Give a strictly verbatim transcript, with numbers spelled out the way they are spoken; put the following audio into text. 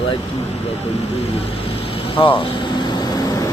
Vachichi vakombili. Ha.